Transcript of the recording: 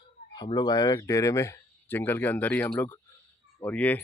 हम लोग आए हुए एक डेरे में, जंगल के अंदर ही हम लोग, और ये।